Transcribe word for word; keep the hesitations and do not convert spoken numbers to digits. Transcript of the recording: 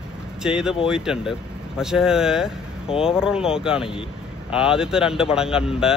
ചെയ്ത് പോയിട്ടുണ്ട്. പക്ഷേ ഓവറോൾ നോക്കുകയാണെങ്കിൽ ആദ്യത്തെ രണ്ട് പടം കണ്ട.